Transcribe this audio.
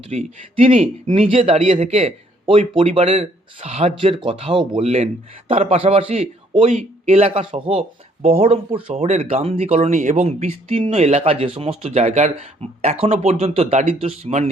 তিনি নিজে দাঁড়িয়ে থেকে ওই পরিবারের সাহায্যের কথাও বললেন। তার পাশাপাশি ওই এলাকা সহ বহরমপুর শহরের গান্ধী কলোনি এবং বিস্তীর্ণ এলাকা যে সমস্ত জায়গার এখনও পর্যন্ত দারিদ্র্য সীমার।